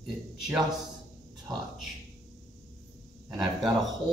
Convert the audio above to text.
It just touch. And I've got a